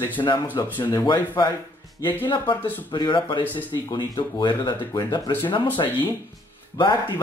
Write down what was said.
Seleccionamos la opción de Wi-Fi y aquí en la parte superior aparece este iconito QR, date cuenta, presionamos allí, va a activar.